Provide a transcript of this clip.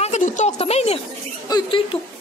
Ka duh tawk ta mai ni. Oi tui tuk.